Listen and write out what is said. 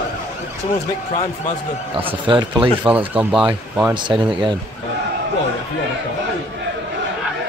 Someone's Nick Prime from Asda. That's the third police van that's gone by. More entertaining that game. Well, yeah, if you want.